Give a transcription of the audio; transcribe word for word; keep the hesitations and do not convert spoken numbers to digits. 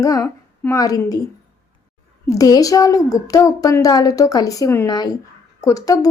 మారింది. దేశాలు గుప్త ఒప్పందాలతో కలిసి ఉన్నాయి. కొత్త.